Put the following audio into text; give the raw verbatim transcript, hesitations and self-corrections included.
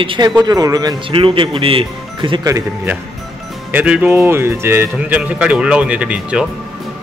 최고조로 오르면 진로개구리 그 색깔이 됩니다. 애들도 이제 점점 색깔이 올라온 애들이 있죠.